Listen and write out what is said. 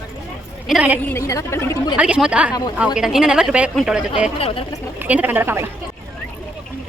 ಅದಕ್ಕೆ ಎಷ್ಟು 30? ಓಕೆ, ಇನ್ನು 40 ರೂಪಾಯಿ ಉಂಟು ಅವಳ ಜೊತೆ. ಎಂತ ತಗೊಂಡಲ್ಲ ಕಾಮ.